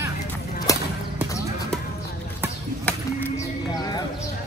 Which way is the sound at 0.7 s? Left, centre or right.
Centre.